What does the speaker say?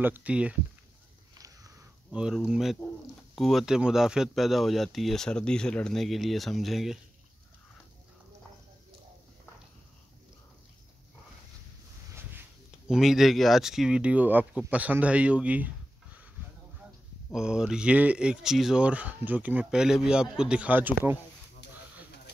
लगती है और उनमें कुव्वत मुदाफ़ियत पैदा हो जाती है सर्दी से लड़ने के लिए, समझेंगे। उम्मीद है कि आज की वीडियो आपको पसंद आई होगी। और ये एक चीज़ और जो कि मैं पहले भी आपको दिखा चुका हूँ।